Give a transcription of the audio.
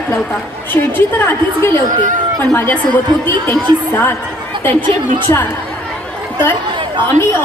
टाकला होता. शेठजी तर आधीच गेले होते, पण माझ्यासोबत होती त्यांची साथ, त्यांचे विचार. तर आम्ही.